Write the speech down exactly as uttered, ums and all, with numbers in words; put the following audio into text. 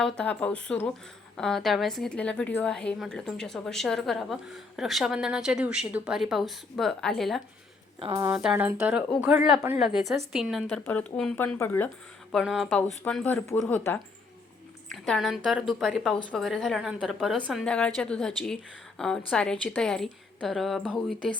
होता हा पाऊस सुरू, त्यावेळेस घेतलेला व्हिडिओ आहे, म्हटलं तुमच्यासोबत शेअर करावं. रक्षाबंधनाच्या दिवशी दुपारी पाऊस ब आलेला, त्यानंतर उघडला पण लगेचच, तीन नंतर परत ऊन पण पडलं, पण पाऊस पण भरपूर होता. त्यानंतर दुपारी पाऊस वगैरे झाल्यानंतर परत संध्याकाळच्या दुधाची चाऱ्याची तयारी. तर भाऊ इथे.